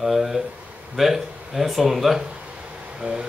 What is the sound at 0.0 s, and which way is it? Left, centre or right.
Speech, centre.